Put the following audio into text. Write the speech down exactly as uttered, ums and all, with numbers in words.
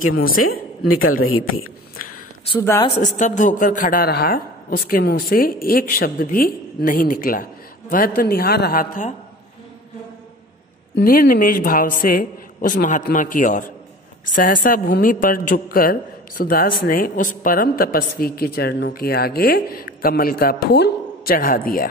के मुंह से निकल रही थी। सुदास स्तब्ध होकर खड़ा रहा, उसके मुंह से एक शब्द भी नहीं निकला। वह तो निहार रहा था निर्निमेष भाव से उस महात्मा की ओर। सहसा भूमि पर झुककर सुदास ने उस परम तपस्वी के चरणों के आगे कमल का फूल चढ़ा दिया।